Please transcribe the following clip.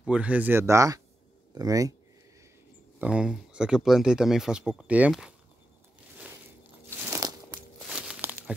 Por resedá também. Então, isso aqui eu plantei também faz pouco tempo.